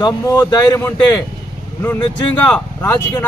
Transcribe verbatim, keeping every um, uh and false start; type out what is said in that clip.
దమ్ము ధైర్యం ఉంటే నువ్వు నిజంగా రాజకీయ.